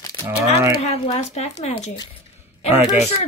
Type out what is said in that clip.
And I'm going to have last pack magic. And I'm pretty sure.